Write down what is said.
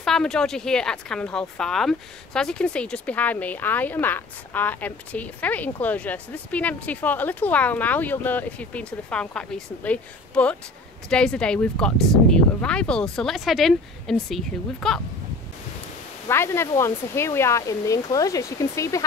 Farmer Georgie here at Cannon Hall Farm. So as you can see just behind me, I am at our empty ferret enclosure. So this has been empty for a little while now. You'll know if you've been to the farm quite recently, but today's the day we've got some new arrivals. So let's head in and see who we've got. Right then everyone, so here we are in the enclosure. As you can see behind